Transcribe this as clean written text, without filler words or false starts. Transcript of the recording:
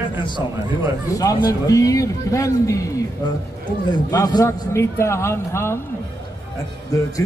En Sanne, heel erg goed. Sanne Dier, Gwen Dier. Mavrak Nita Han Han. En de